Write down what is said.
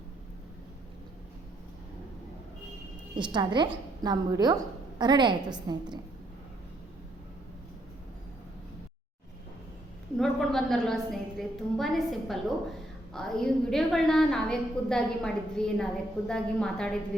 ಇಷ್ಟಾದರೆ ನಮ್ಮ video ready ಆಯಿತು ಸ್ನೇಹಿತರೆ. ನೋಡ್ಕೊಂಡು ಬಂದರಲ್ಲ ಸ್ನೇಹಿತರೆ, ತುಂಬಾ ಸಿಂಪಲ್ಲು. ಈ ವಿಡಿಯೋಗಳನ್ನ ನಾವೇ ಖುದ್ದಾಗಿ ಮಾಡಿದ್ವಿ, ನಾವೇ ಖುದ್ದಾಗಿ ಮಾತಾಡಿದ್ವಿ.